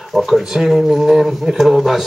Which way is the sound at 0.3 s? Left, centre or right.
Centre.